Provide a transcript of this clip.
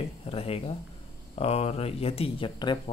रहेगा। और यदि यह ट्रैप।